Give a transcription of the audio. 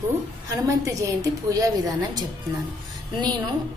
హనుమంత జయంతి పూజా విధానం చెప్తున్నాను. నేను.